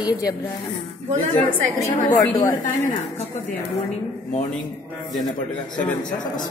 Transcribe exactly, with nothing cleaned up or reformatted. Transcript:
ये जेब्रा है। टाइम है ना, कब कब दिया? मॉर्निंग मॉर्निंग देना पड़ेगा सेवन।